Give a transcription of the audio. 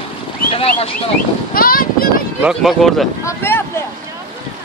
Gel abi bak şu tarafta. Bak bak orada. Atlaya atlaya.